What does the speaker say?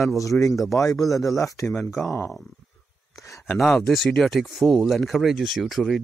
Was reading the Bible and they left him and gone. And now this idiotic fool encourages you to read.